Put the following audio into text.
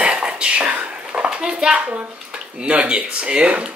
What's that one? Nuggets and